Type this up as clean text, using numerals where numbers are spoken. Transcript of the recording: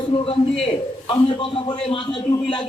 Slogan দিয়ে ধর্মের কথা বলে মাথায় টুপি লাগিয়ে।